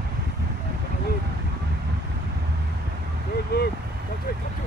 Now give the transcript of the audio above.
Come on, Luke. Good, Luke. Come to it, come to it.